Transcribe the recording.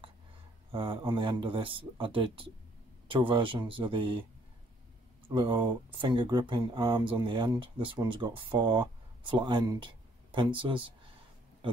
On the end of this, I did two versions of the little finger gripping arms on the end. This one's got four flat end pincers.